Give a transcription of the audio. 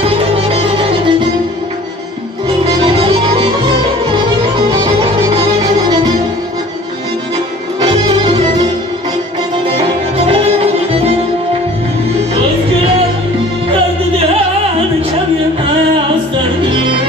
Özgüler derdinden kemimez derdim.